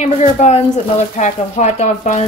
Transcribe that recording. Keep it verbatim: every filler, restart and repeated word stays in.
Hamburger buns, another pack of hot dog buns.